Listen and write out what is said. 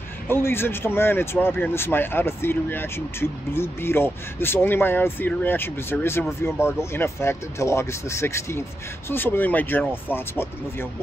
Hello, ladies and gentlemen, it's Rob here, and this is my out-of-theater reaction to Blue Beetle. This is only my out-of-theater reaction because there is a review embargo in effect until August the 16th. So this will be my general thoughts about the movie and